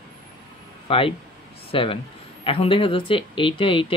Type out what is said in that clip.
5 7। এখন দেখা যাচ্ছে এইটা এইটা।